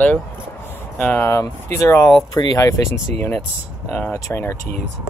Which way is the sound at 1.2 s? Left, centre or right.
Left.